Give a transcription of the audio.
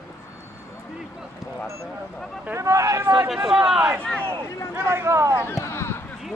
Trzymaj, trzymaj, trzymaj! Trzymaj go!